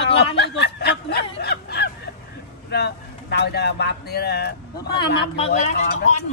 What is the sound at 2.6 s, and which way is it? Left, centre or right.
A man's voice, left.